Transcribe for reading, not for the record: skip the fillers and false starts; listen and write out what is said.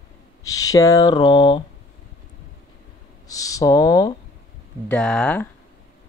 Syaro. So. Da.